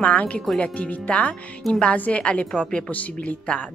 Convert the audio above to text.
Ma anche con le attività in base alle proprie possibilità.